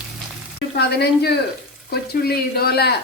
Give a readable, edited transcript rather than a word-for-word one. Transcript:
15 കൊച്ചുള്ളി ഇതുപോലെ.